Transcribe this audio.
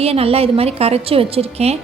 நல்லா இது மாதிரி கரைச்சி வச்சுருக்கேன்.